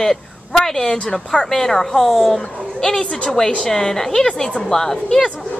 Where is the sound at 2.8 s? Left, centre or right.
Left.